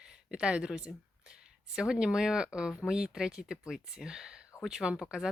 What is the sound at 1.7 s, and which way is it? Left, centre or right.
Speech, centre.